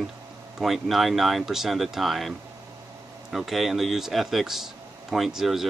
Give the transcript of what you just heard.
99.99% of the time, okay, and they'll use ethics 0.00.